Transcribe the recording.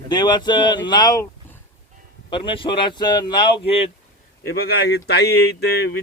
देवाचं नाव, परमेश्वराचं नाव घेत. हे बघा, ही ताई इथे.